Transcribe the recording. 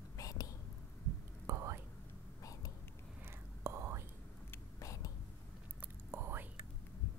Many, oi, many, oi, many, oi.